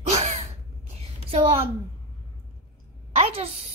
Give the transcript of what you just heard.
So, I just